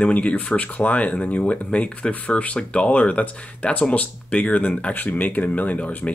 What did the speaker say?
Then when you get your first client and then you make their first like dollar, that's almost bigger than actually making $1 million.